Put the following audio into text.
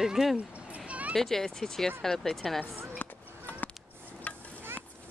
Again, JJ is teaching us how to play tennis.